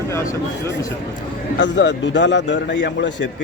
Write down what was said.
मी अशा गोष्टीला निषेध करतो. आज दुधाला दर नाही, यामुळे शेतकरी.